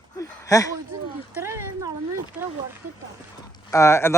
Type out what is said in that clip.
ഇത്ര പേര് നടന്ന് ഇത്ര വർത്തിട്ടാ. എന്താ?